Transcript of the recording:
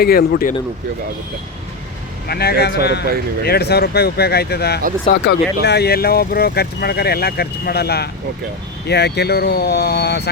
ಹೇಗೆ ಅಂದ್ಬಿಟ್ಟು ಏನೇನು ಉಪಯೋಗ ಆಗುತ್ತೆ? ಮನ್ಯಾಗ 2000 ರೂಪಾಯಿ ನೀವು 2000 ರೂಪಾಯಿ ಉಪಯೋಗ ಆಯ್ತದ. ಅದು ಸಾಕಾಗುತ್ತಾ? ಎಲ್ಲ ಒಬ್ರು ಖರ್ಚು ಮಾಡ್ತಾರೆ, ಎಲ್ಲ ಖರ್ಚು ಮಾಡಲ್ಲ. ಕೆಲವರು.